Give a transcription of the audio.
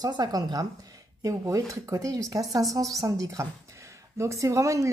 150 grammes et vous pouvez tricoter jusqu'à 570 grammes. Donc c'est vraiment une